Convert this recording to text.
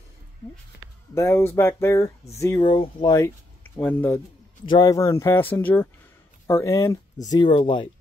Those back there, zero light. When the driver and passenger are in, zero light.